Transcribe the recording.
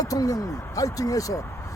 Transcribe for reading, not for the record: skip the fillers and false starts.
대통령이 갈등해서.